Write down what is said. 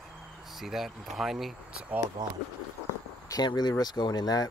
See that behind me? It's all gone. Can't really risk going in that.